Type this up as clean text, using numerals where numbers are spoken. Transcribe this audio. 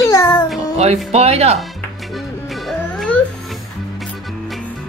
あ、いっぱいだ。